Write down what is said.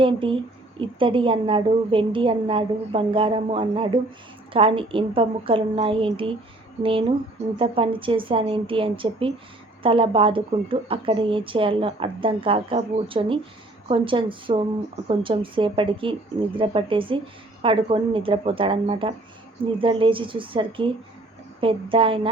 ఏంటి ఇత్తడి అన్నాడు, వెండి అన్నాడు, బంగారము అన్నాడు, కానీ ఇనుప ముక్కలున్నాయేంటి, నేను ఇంత పని చేశానేంటి అని చెప్పి తల బాదుకుంటూ అక్కడ ఏం చేయాలో అర్థం కాక కూర్చొని కొంచెం సేపటికి నిద్ర పట్టేసి పడుకొని నిద్రపోతాడనమాట. నిద్ర లేచి చూసేసరికి పెద్ద ఆయన.